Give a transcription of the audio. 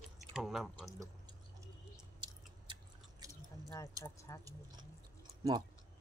ห้องน้ำมันดู ทำได้ชัดๆเลย หมอ